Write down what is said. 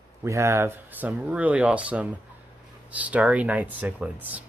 We have some really awesome Starry Night cichlids.